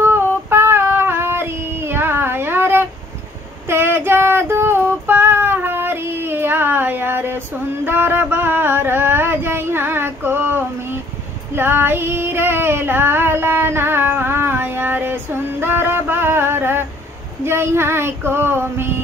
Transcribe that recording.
दुपहरिया रे तेज दुपहरिया रे सुंदर बर जइहा कोमी लाई रे लाला रे सुंदर बर जइहा कोमी।